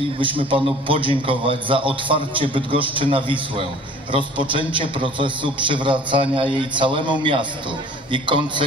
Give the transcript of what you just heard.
Chcielibyśmy panu podziękować za otwarcie Bydgoszczy na Wisłę, rozpoczęcie procesu przywracania jej całemu miastu i